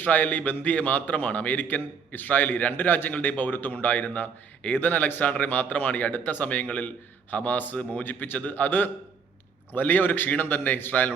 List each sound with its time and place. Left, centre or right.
0.0 s a man's voice: left